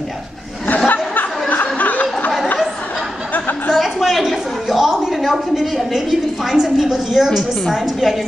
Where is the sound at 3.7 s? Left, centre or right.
Centre.